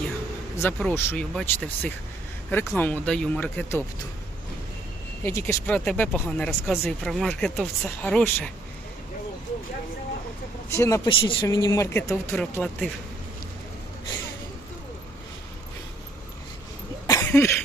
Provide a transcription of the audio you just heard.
Запрошую, бачите, всіх рекламу даю маркетопту. Я тільки ж про тебе погано розказую, про маркетопт це хороше. Ще напишіть, що мені маркетопт проплатив.